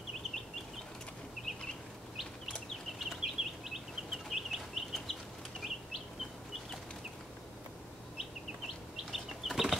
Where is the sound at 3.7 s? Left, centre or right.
Centre.